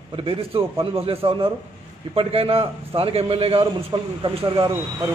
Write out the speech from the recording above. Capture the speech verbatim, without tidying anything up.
మరి బెదిరిస్తూ పన్నులు వసూలు చేస్తూ ఉన్నారు. ఇప్పటికైనా స్థానిక ఎమ్మెల్యే గారు, మున్సిపల్ కమిషనర్ గారు మరి.